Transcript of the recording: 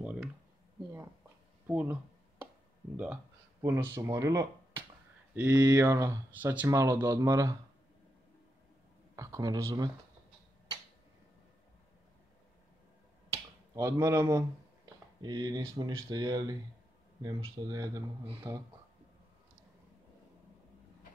Umorilo. Jako. Puno. Da, puno se umorilo. I ono, sad će malo da odmara. Ako me razumete. Odmaramo i nismo ništa jeli, nema šta da jedemo, jel tako?